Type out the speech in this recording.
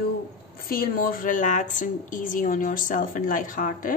feel more relaxed and easy on yourself and lighthearted.